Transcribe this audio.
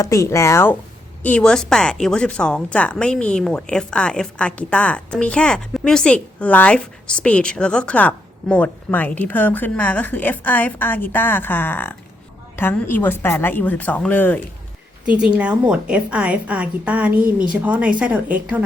ติแล้ว eVerse 8 eVerse 12 จะไม่มีโหมด FR FR Guitar จะมีแค่ Music Live Speech แล้วก็ Club โหมดใหม่ที่เพิ่มขึ้นมาก็คือ FR FR Guitar ค่ะ ทั้ง eVerse 8 และ eVerse 12 เลย จริงๆ แล้วโหมด FR FR Guitar นี่มีเฉพาะใน ZLX เท่านั้น